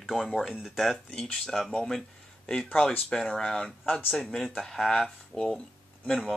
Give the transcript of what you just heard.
Going more into depth each moment. They probably spend around, I'd say, a minute and a half, well, minimum.